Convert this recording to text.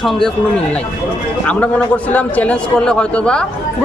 সঙ্গে কোনো মিল নাই। আমরা মনে করছিলাম চ্যালেঞ্জ করলে হয়তো বা।